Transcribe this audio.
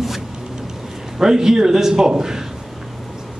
Right here, this book.